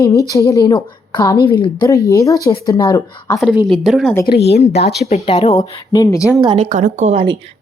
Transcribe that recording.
ఏమీ చేయలేను. కానీ వీళ్ళిద్దరూ ఏదో చేస్తున్నారు. అసలు వీళ్ళిద్దరూ నా దగ్గర ఏం దాచిపెట్టారో నేను నిజంగానే కనుక్కోవాలి.